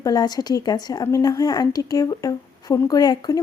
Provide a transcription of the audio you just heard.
বলে আচ্ছা ঠিক আছে, আমি না হয় আন্টিকে ফোন করে এক্ষুনি।